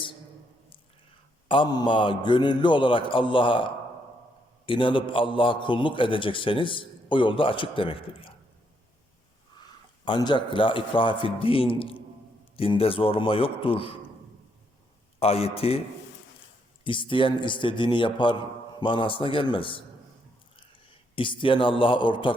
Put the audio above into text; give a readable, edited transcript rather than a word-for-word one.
Ama gönüllü olarak Allah'a inanıp Allah'a kulluk edecekseniz o yolda açık demektir. Yani. Ancak la ikraha fid din, dinde zorlama yoktur ayeti isteyen istediğini yapar manasına gelmez. İsteyen Allah'a ortak